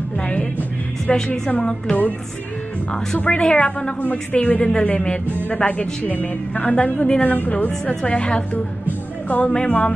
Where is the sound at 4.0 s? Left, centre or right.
Left.